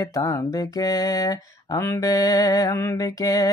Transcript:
Ambike Ambe Ambike.